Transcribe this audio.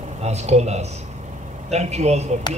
And scholars. Thank you all for being.